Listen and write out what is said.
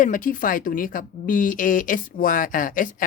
อนมาที่ไฟล์ตัวนี้ครับ BASY S.